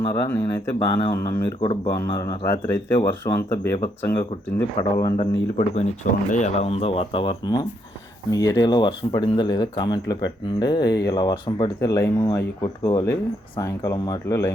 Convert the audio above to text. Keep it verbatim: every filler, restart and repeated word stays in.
ఉన్నారా? నేనైతే బాగానే ఉన్నా, మీరు కూడా బాగున్నారా? రాత్రి అయితే వర్షం అంతా బీభత్సంగా కొట్టింది. పడవలండా నీళ్ళు పడిపోయినాయి. చూడండి ఎలా ఉందో వాతావరణం. మీ ఏరియాలో వర్షం పడిందో లేదో కామెంట్లో పెట్టండి. ఇలా వర్షం పడితే లైము అవి కొట్టుకోవాలి. సాయంకాలం మాటలు లైమ్.